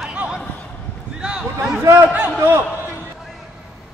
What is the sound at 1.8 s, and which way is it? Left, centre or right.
Speech, right.